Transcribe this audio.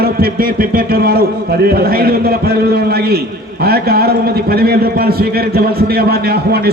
పెబ్బేరు వారు 1510 లాగి ఆ యొక్క ఆరవ మంది 10,000 రూపాయలు స్వీకరించవలసిందిగా వారిని ఆహ్వానిస్తున్నారు.